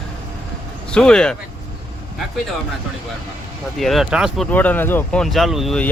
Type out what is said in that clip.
શું હે? નાખી દો હમણાં થોડીક વારમાં. અત્યારે ટ્રાન્સપોર્ટ વાળાને જો ફોન ચાલુ જ હોય.